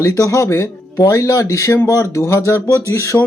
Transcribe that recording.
পালিত হবে 1 ডিসেম্বর 2025।